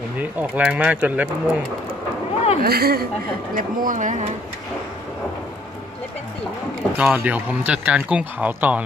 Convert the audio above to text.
วันนี้ออกแรงมากจนเล็บม่วง เล็บม่วงเลยนะคะ เล็บเป็นสีม่วง ก็เดี๋ยวผมจัดการกุ้งเผาต่อ